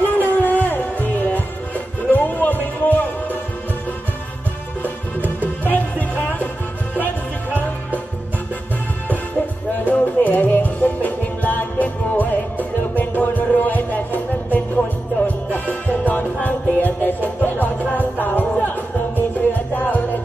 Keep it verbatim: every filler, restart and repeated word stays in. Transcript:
นั่งเลยนี่แหละ รู้ว่าไม่ง่วง เต้นสิคะเต้นสิคะ เธอดูเสียเองฉันเป็นเพียงลานแค่ควยเธอเป็นคนรวยแต่ฉันนั้นเป็นคนจนเธอนอนข้างเตียงแต่ฉันก็นอนข้างเตาเธอมีเชื้อเจ้าแต่